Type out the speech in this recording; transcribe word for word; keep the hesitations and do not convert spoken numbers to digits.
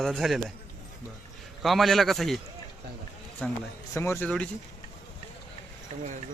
दात झालेला आहे. बरं, कामाला कसा हे? चांगला आहे. समोरच्या जोडीची?